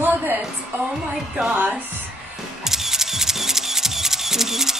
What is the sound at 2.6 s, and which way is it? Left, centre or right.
Camera, centre.